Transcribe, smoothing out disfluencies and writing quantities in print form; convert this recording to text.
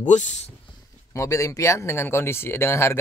Bagus, mobil impian dengan kondisi, dengan harga.